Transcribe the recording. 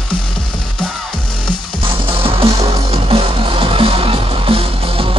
(no speech)